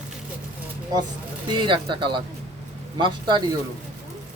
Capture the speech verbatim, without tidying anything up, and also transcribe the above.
অস্থির একটা colour, mustard yellow.